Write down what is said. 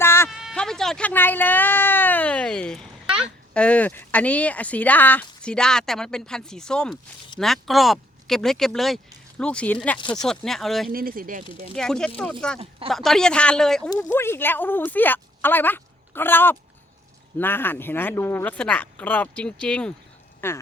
ตาเข้าไปจอดข้างในเลย เออ อันนี้สีดา สีดาแต่มันเป็นพันธุ์สีส้มนะกรอบเก็บเลยเก็บเลย ลูกสีเนี่ยสดๆเนี่ยเอาเลย นี่สีแดงสีแดง เดี๋ยวเช็ดตูดก่อน ตอนที่จะทานเลยโอ้โหพูดอีกแล้วโอ้โหเสียอร่อยปะกรอบ น่านเห็นไหมดูลักษณะกรอบจริง ๆ